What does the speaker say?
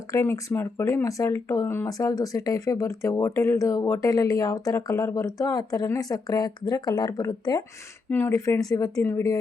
ಸಕ್ಕರೆ ಮಿಕ್ಸ್ ಮಾಡ್ಕೊಳ್ಳಿ. ಮಸಾಲೆ ದೋಸೆ ಟೈಪೇ ಬರುತ್ತೆ. ಹೋಟೆಲಲ್ಲಿ ಯಾವ ಥರ ಕಲರ್ ಬರುತ್ತೋ ಆ ಥರನೇ ಸಕ್ಕರೆ ಹಾಕಿದ್ರೆ ಕಲರ್ ಬರುತ್ತೆ. ನೋಡಿ ಫ್ರೆಂಡ್ಸ್, ಇವತ್ತಿನ ವಿಡಿಯೋ.